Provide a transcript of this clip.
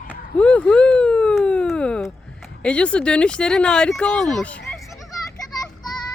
Huhu. Ecesu, dönüşlerin harika olmuş. Görüşürüz arkadaşlar.